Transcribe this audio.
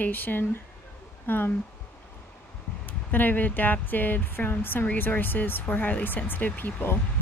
That I've adapted from some resources for highly sensitive people.